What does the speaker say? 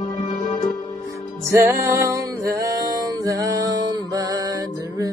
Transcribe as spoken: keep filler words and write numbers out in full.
Down, down, down by the river.